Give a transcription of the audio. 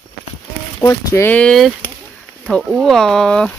Qua chế thầu u.